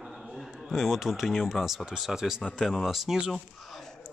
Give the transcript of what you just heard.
Ну и вот внутреннее убранство. То есть, соответственно, тен у нас снизу.